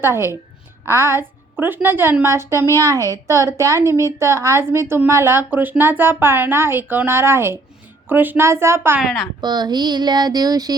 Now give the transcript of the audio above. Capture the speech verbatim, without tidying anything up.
आहे. आज कृष्ण जन्माष्टमी आहे, तर त्यानिमित्त आज मी तुम्हाला कृष्णाचा पाळणा ऐकवणार आहे. कृष्णाचा पाळणा. पहिल्या दिवशी.